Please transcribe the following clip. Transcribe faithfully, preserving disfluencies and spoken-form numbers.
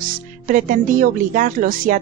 Pretendí obligarlos y